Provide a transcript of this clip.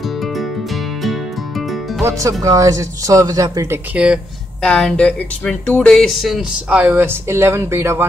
What's up guys, it's Service Apple Tech here, and it's been 2 days since iOS 11 beta 1.